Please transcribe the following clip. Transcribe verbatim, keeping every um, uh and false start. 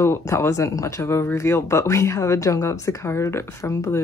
That wasn't much of a reveal, but we have a Jongup's card from Blue.